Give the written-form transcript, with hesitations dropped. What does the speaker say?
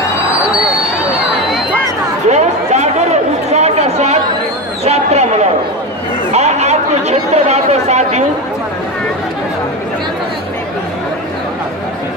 जोस, जागर र उत्साहका साथ जात्रा मनाऊ। आफ्नो क्षेत्रबाट साथ दिउँ।